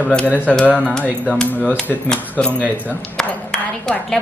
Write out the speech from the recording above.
प्रकारे सगळं ना एकदम व्यवस्थित मिक्स करून घ्यायचं. बघा, बारीक वाटल्या.